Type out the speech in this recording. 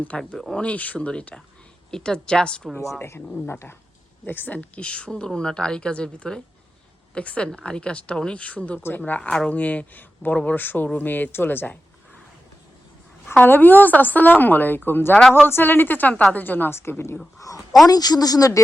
থাকবে। অনেক সুন্দর এটা, এটা জাস্ট দেখেন উন্নাটা, দেখছেন কি সুন্দর উন্নাটা আরি কাজের ভিতরে, দেখছেন আরি কাজটা অনেক সুন্দর করে। আমরা আড়ংয়ে বড় বড় শোরুমে চলে যায়। হ্যালো ভিউয়ার্স, আসসালামু আলাইকুম। যারা হোলসেলে নিতে চান তাদের জন্য আজকে ভিডিও। অনেক সুন্দর সুন্দর।